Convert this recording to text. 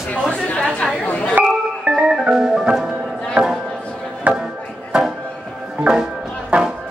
Oh, is it fat tire?